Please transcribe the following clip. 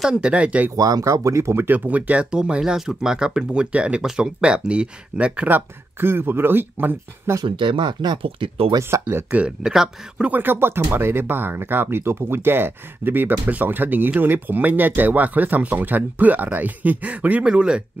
สั้นแต่ได้ใจความครับวันนี้ผมไปเจอพวงกุญแจตัวใหม่ล่าสุดมาครับเป็นพวงกุญแจอเนกประสงค์แบบนี้นะครับคือผมดูแล้วเฮ้ยมันน่าสนใจมากน่าพกติดตัวไว้ซะเหลือเกินนะครับมาดูกันครับว่าทำอะไรได้บ้างนะครับนี่ตัวพวงกุญแจจะมีแบบเป็น2ชั้นอย่างนี้ซึ่งวันนี้ผมไม่แน่ใจว่าเขาจะทำ2ชั้นเพื่ออะไร วันนี้ไม่รู้เลย